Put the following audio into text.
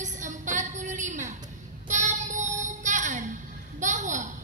45. Pembukaan bahwa.